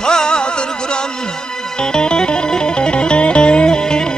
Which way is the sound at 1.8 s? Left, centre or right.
Left.